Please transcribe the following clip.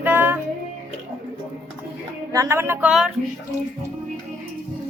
রান্না বান্না কর।